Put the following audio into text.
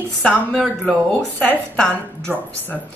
Summer Glow Self Tan Drops.